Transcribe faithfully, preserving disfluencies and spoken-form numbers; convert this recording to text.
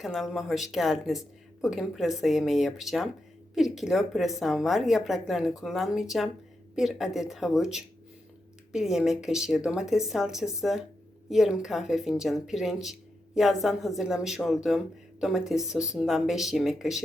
Kanalıma hoş geldiniz. Bugün pırasa yemeği yapacağım. bir kilo pırasam var. Yapraklarını kullanmayacağım. bir adet havuç, bir yemek kaşığı domates salçası, yarım kahve fincanı pirinç, yazdan hazırlamış olduğum domates sosundan beş yemek kaşığı.